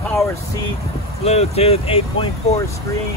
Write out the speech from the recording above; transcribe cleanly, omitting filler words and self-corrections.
Power seat, Bluetooth, 8.4 screen.